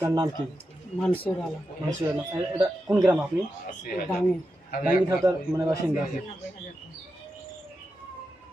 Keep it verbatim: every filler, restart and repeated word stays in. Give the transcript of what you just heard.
আপনার নাম কি? মানসুর আলম। মানসুর আলম। এ- এটা কোন গ্রাম আপনি? ডাঙ্গি। ডাঙ্গি থাকার মানে বাসিন্দা আপনি।